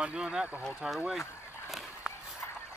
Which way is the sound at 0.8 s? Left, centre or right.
Centre.